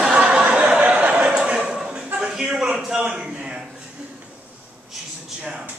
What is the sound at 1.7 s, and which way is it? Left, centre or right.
Chuckle, centre.